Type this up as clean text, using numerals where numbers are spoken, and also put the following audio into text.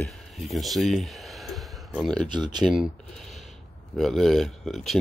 You can see on the edge of the tin about there that the tin